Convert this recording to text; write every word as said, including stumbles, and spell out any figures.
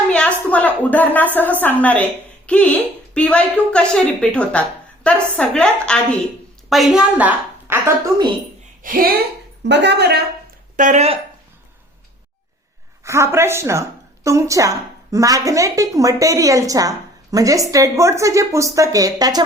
मी आज तुम्हाला उदाहरणासह सांगणार आहे की पीवायक्यू कसे रिपीट होतात. तर सगळ्यात आधी पहिल्यांदा आता तुम्ही हे बघा बरं. तर हा प्रश्न तुमच्या मॅग्नेटिक मटेरियलच्या, म्हणजे स्टेट बोर्डचं जे पुस्तक आहे त्याच्या.